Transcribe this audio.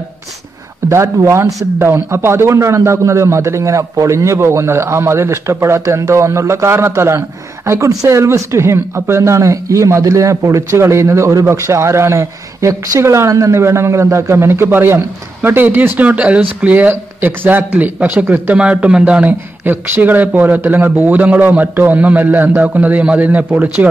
That wants it down. അപ്പോൾ അതുകൊണ്ടാണ് എന്താക്കുന്നത്, മതിലിങ്ങനെ പൊളിഞ്ഞു പോകുന്നത്. ആ മതിൽ ഇഷ്ടപ്പെടാത്ത എന്തോ എന്നുള്ള കാരണത്താലാണ്. I could say elves to him. അപ്പോൾ എന്താണ്, ഈ മതിലിനെ പൊളിച്ചു കളയുന്നത് ഒരു പക്ഷെ ആരാണ്, യക്ഷികളാണെന്ന് വേണമെങ്കിൽ എന്താക്കാം, എനിക്ക് പറയാം. But it is not elves clear exactly. പക്ഷെ കൃത്യമായിട്ടും എന്താണ്, യക്ഷികളെ പോലെ അല്ലെങ്കിൽ ഭൂതങ്ങളോ മറ്റോ ഒന്നുമല്ല എന്താക്കുന്നത്, ഈ മതിലിനെ പൊളിച്ചു.